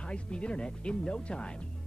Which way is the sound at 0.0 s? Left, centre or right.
Left.